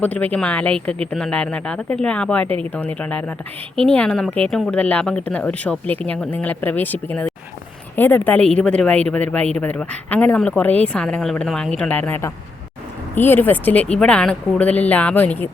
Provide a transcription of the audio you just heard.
30 രൂപയ്ക്ക് മാലയൊക്കെ കിട്ടുന്നുണ്ടായിരുന്നു കേട്ടോ. അതൊക്കെ ഒരു ലാഭമായിട്ട് എനിക്ക് തോന്നിയിട്ടുണ്ടായിരുന്നു കേട്ടോ. ഇനിയാണ് നമുക്ക് ഏറ്റവും കൂടുതൽ ലാഭം കിട്ടുന്ന ഒരു ഷോപ്പിലേക്ക് ഞാൻ നിങ്ങളെ പ്രവേശിപ്പിക്കുന്നത്. ഏതെടുത്താലും 20 രൂപ, 20 രൂപ, 20 രൂപ. അങ്ങനെ നമ്മൾ കുറേ സാധനങ്ങൾ ഇവിടുന്ന് വാങ്ങിയിട്ടുണ്ടായിരുന്നു കേട്ടോ. ഈ ഒരു ഫെസ്റ്റിൽ ഇവിടാണ് കൂടുതൽ ലാഭം എനിക്ക്.